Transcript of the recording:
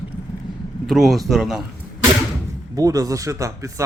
Друга сторона буде зашита під